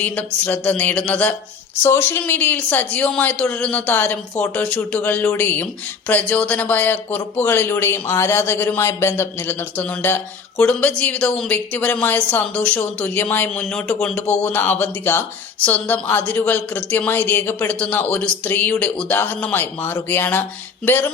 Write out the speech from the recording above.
വീണ്ടും ശ്രദ്ധ നേടുന്നത്. സോഷ്യൽ മീഡിയയിൽ സജീവമായി തുടരുന്ന താരം ഫോട്ടോഷൂട്ടുകളിലൂടെയും പ്രചോദനമായ കുറിപ്പുകളിലൂടെയും ആരാധകരുമായി ബന്ധം നിലനിർത്തുന്നുണ്ട്. കുടുംബജീവിതവും വ്യക്തിപരമായ സന്തോഷവും തുല്യമായി മുന്നോട്ട് കൊണ്ടുപോകുന്ന അവന്തിക സ്വന്തം അതിരുകൾ കൃത്യമായി രേഖപ്പെടുത്തുന്ന ഒരു സ്ത്രീയുടെ ഉദാഹരണമായി മാറുകയാണ്. വെറും